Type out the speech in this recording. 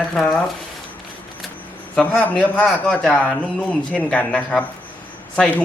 นะครับ สภาพเนื้อผ้าก็จะนุ่มๆเช่นกันนะครับ ใส่ถุง